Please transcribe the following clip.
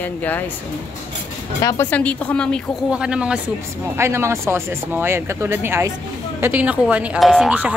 Ayan guys. Oh. Tapos nandito ka, mami, kukuha ka ng mga soups mo, ay ng mga sauces mo. Ayan, katulad ni Ice. Ito yung nakuha ni Ice. Hindi siya